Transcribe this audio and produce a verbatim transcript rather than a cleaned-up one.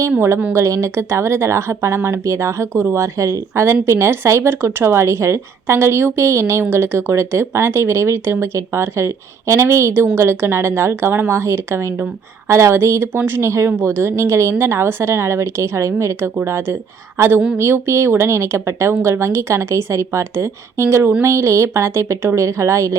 மூலம் உங்கள் எண்ணுக்கு தவறுதலாக பணம் அனுப்பியதாக கூறுவார்கள். அதன் பின்னர் சைபர் குற்றவாளிகள் தங்கள் யூபிஐ எண்ணை உங்களுக்கு கொடுத்து பணத்தை விரைவில் திரும்ப கேட்பார்கள். எனவே இது உங்களுக்கு நடந்தால் கவனமாக இருக்க வேண்டும். அதாவது இது போன்று நிகழும் போது நீங்கள் எந்த அவசர நடவடிக்கைகளையும் எடுக்கக்கூடாது. அதுவும் யூபிஐ உடன் இணைக்கப்பட்ட உங்கள் வங்கி கணக்கை சரிபார்த்து நீங்கள் உண்மையிலேயே பணத்தை பெற்றுள்ளீர்களா இல்லை.